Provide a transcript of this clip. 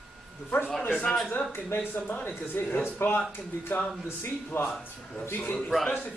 Like The first one that signs up can make some money, because his plot can become the seed plot. If he can, Absolutely. Right. especially if